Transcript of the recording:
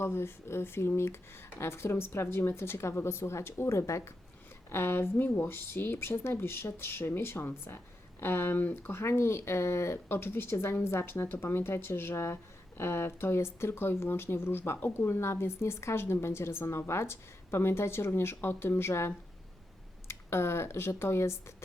Filmik, w którym sprawdzimy, co ciekawego słychać u rybek w miłości przez najbliższe 3 miesiące. Kochani, oczywiście zanim zacznę, to pamiętajcie, że to jest tylko i wyłącznie wróżba ogólna, więc nie z każdym będzie rezonować. Pamiętajcie również o tym, że to jest